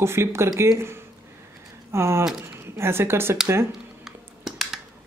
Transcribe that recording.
को फ्लिप करके ऐसे कर सकते हैं।